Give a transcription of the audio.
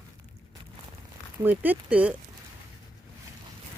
มือตึ๊ดตื้อ